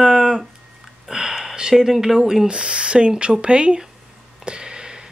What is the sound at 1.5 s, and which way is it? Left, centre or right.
Speech, centre.